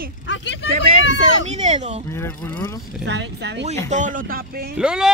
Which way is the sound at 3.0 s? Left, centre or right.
Right.